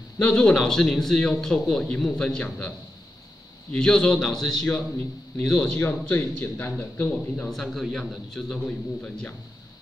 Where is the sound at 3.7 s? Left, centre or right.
Centre.